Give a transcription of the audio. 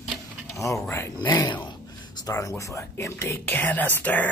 All right, now, starting with an empty canister.